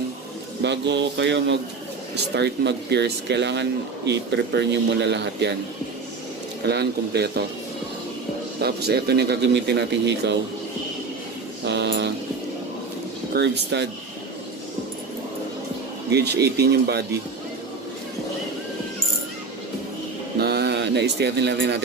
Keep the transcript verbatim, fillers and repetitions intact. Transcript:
Bago kayo mag-start mag-pierce, kailangan i-prepare nyo muna lahat yan. Kailangan kumpleto. Tapos ito na yung gagamitin natin hikaw. Uh, curve stud. Gauge eighteen yung body. Na na-stay lang rin natin.